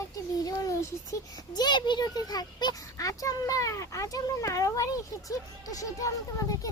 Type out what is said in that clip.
একটি ভিডিও নিয়ে এসেছি, যে ভিডিওটি থাকবে আজ আমরা নানুবাড়ি এসেছি, তো সেটা আমি তোমাদেরকে।